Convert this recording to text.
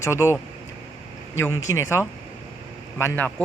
저도 용기 내서 만나고.